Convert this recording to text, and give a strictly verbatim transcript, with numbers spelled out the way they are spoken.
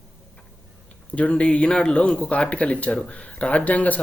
చూడండి, ఈనాడులో ఇంకొక ఆర్టికల్ ఇచ్చారు, రాజ్యాంగ.